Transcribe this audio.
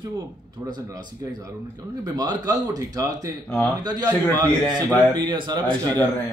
वो थोड़ा सा नाराज़गी का इजहार उन्होंने किया। उन्होंने बीमार, कल वो ठीक ठाक थे, उन्होंने कहा जी आज सिगरेट पी रहे हैं, सिगरेट पी रहे हैं, सारा कुछ कर रहे हैं।